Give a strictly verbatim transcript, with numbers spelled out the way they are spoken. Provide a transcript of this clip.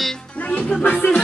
Now you can persist.